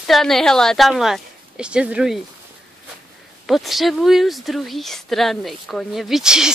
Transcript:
Strany, hele, tamhle, ještě z druhý. Potřebuju z druhé strany koně vyčistit.